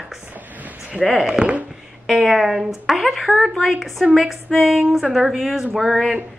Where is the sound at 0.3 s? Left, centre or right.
Right.